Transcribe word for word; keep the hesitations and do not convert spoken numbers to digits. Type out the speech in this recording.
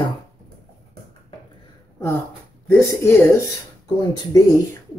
Now, uh, this is going to be